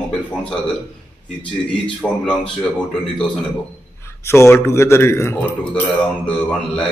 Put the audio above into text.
Mobile phones are there. Each phone belongs to about 20,000 above. So altogether, Altogether around 1 lakh.